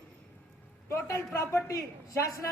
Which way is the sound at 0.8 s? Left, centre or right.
Left.